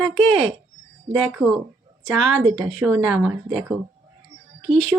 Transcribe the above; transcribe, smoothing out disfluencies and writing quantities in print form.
কে দেখো চাঁদ, এটা সোনা আমার, দেখো কি।